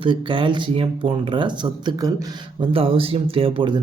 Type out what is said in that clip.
Calcium போன்ற சத்துக்கள் வந்து அவசியம் தேவைப்படுது.